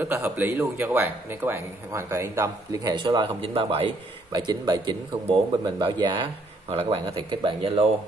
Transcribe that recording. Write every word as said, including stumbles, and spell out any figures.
Rất là hợp lý luôn cho các bạn, nên các bạn hoàn toàn yên tâm liên hệ số line không chín ba bảy bảy chín bảy chín không bốn bên mình báo giá, hoặc là các bạn có thể kết bạn Zalo.